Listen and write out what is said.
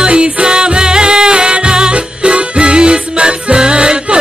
Isabela, tu.